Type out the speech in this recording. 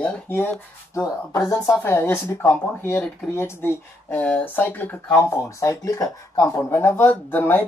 Here the presence of a acidic compound, here it creates the cyclic compound. Cyclic compound. Whenever the